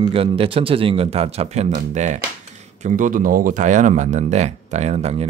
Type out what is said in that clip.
건데 전체적인 건 다 잡혔는데 경도도 나오고 다이아는 맞는데 다이아는 당연히.